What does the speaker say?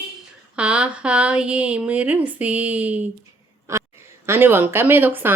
ఆహా ఏమి రుసి అని వంకాయ మీద ఒక.